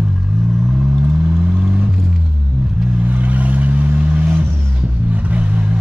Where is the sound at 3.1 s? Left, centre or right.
Right.